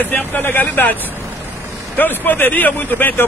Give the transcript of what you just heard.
Exemplo da legalidade. Então eles poderiam muito bem ter